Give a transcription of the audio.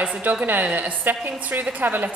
As the dog and owner are stepping through the cavaletti.